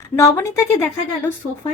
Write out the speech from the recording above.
নবনীতাকে দেখা গেল সোফায়।